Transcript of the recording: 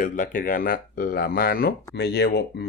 Es la que gana la mano. Me llevo